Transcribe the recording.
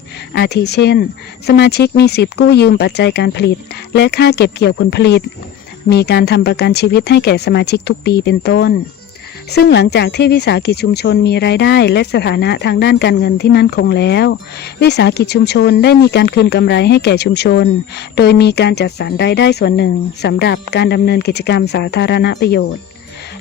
อาทิเช่น สมาชิกมีสิทธิ์กู้ยืมปัจจัยการผลิต และค่าเก็บเกี่ยวผลผลิต มีการทำประกันชีวิตให้แก่สมาชิกทุกปีเป็นต้น ซึ่งหลังจากที่วิสาหกิจชุมชนมีรายได้และสถานะทางด้านการเงินที่มั่นคงแล้ว วิสาหกิจชุมชนได้มีการคืนกำไรให้แก่ชุมชน โดยมีการจัดสรรรายได้ส่วนหนึ่งสำหรับการดำเนินกิจกรรมสาธารณประโยชน์